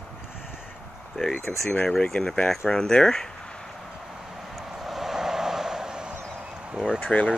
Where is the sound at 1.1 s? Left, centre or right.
Centre.